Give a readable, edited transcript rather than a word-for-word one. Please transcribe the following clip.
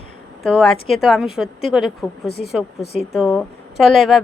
তো আজকে তো আমি সত্যি করে খুব খুশি, সব খুশি। তো চলো এবার।